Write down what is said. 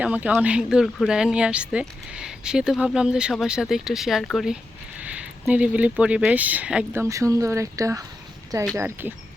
আমাকে অনেক দূর ঘুরায় নিয়ে আসছে, সেহেতু ভাবলাম যে সবার সাথে একটু শেয়ার করি। নিরিবিলি পরিবেশ, একদম সুন্দর একটা জায়গা আর কি।